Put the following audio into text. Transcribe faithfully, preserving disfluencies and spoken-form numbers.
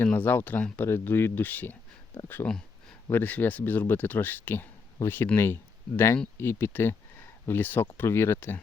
На завтра передають дощі. Так що вирішив я собі зробити трошечки вихідний день і піти в лісок провірити.